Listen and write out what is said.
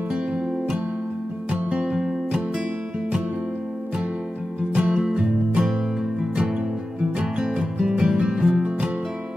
(no speech)